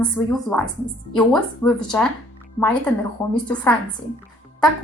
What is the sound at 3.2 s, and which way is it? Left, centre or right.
Speech, centre.